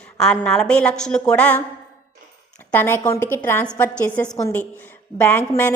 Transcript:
ఆ 40 లక్షలు కూడా తన అకౌంట్కి ట్రాన్స్ఫర్ చేసేసుకుంది. బ్యాంక్.